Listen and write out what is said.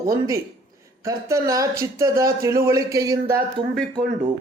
ಹೊಂದಿ ಕರ್ತನ ಚಿತ್ತದ ತಿಳುವಳಿಕೆಯಿಂದ ತುಂಬಿಕೊಂಡು.